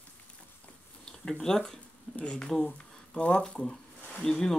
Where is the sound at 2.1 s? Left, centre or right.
Left.